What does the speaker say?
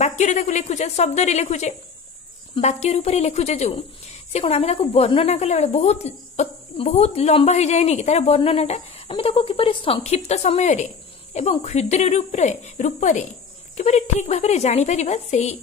ବାକ୍ୟରେ ତାକୁ ଲେଖୁଛେ, ଶବ୍ଦରେ ଲେଖୁଛେ, ବାକ୍ୟ ରୂପରେ ଲେଖୁଛେ ଯୋଉ, ସେ କ'ଣ ଆମେ ତାକୁ ବର୍ଣ୍ଣନା କଲାବେଳେ ବହୁତ ବହୁତ ଲମ୍ବା ହେଇଯାଏନି କି ତାର ବର୍ଣ୍ଣନାଟା? ଆମେ ତାକୁ କିପରି ସଂକ୍ଷିପ୍ତ ସମୟରେ ଏବଂ କ୍ଷୁଦ୍ର ରୂପରେ କିପରି ଠିକ ଭାବରେ ଜାଣିପାରିବା, ସେଇ।